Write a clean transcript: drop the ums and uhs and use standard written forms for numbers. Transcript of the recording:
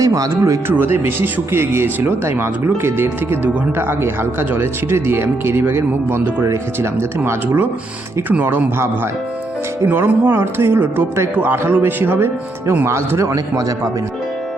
এই মাছগুলো একটু রোদে বেশি শুকিয়ে গিয়েছিল, তাই মাছগুলোকে 1.5 থেকে 2 ঘন্টা আগে হালকা জলে ছিটে দিয়ে আমি ক্যারি ব্যাগের মুখ বন্ধ করে রেখেছিলাম, যাতে মাছগুলো একটু নরম ভাব হয়। এই নরম হওয়ার অর্থই হলো টোপটা একটু আঠালো বেশি হবে এবং মাছ ধরে অনেক মজা পাবেন।